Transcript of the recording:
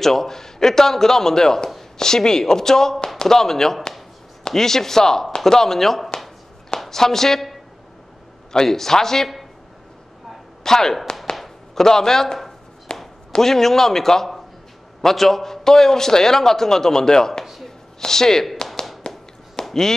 일단 그 다음 뭔데요? 12 없죠? 그 다음은요? 24. 그 다음은요? 30? 아니 48. 그 다음엔 96 나옵니까? 맞죠? 또 해봅시다. 얘랑 같은 건 또 뭔데요? 10. 2.